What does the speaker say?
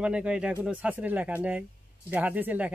মানে এটা কোনো শাস্ত্রের লেখা নেই, এটা হাদিসের লেখা।